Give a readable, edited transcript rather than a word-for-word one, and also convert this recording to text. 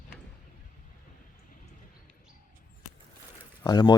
Ale